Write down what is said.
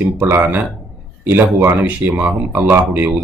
சிம்பிளான இலகுவான விஷயமாகும். அல்லாஹுடைய.